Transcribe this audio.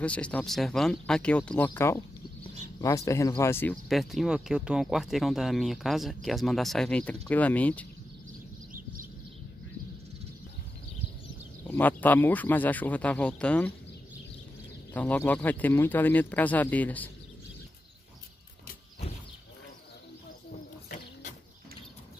Vocês estão observando, aqui é outro local, vasto terreno vazio, pertinho aqui eu estou a um quarteirão da minha casa, que as mandaçaias vêm tranquilamente. O mato tá murcho, mas a chuva tá voltando. Então logo logo vai ter muito alimento para as abelhas.